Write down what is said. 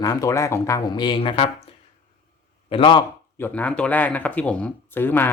น้ำตัวแรกของทางผมเองนะครับ เป็นรอกหยดน้ำตัวแรกนะครับ ที่ผมซื้อมา